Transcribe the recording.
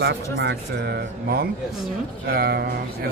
Slaafgemaakte man. En